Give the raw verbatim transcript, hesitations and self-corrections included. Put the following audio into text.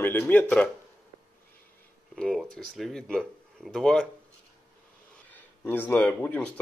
Миллиметра. Ну вот, если видно, два. Не знаю, будем ставить.